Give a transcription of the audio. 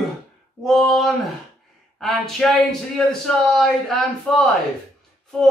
1, and change to the other side, and 5, 4.